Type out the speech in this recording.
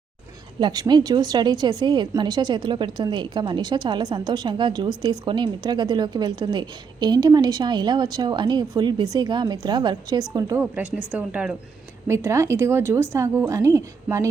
Lakshmi juice ready చేసి మనీషా చేతిలో పెడుతుంది. ఇక మనీషా చాలా సంతోషంగా జ్యూస్ తీసుకొని మిత్ర గదిలోకి వెళ్తుంది. ఏంటి మనీషా ఇలా వచ్చావు అని ఫుల్ బిజీగా మిత్ర వర్క్ చేసుకుంటూ ప్రశ్నిస్తూ ఉంటాడు. మిత్ర ఇదిగో జ్యూస్ తాగు అని.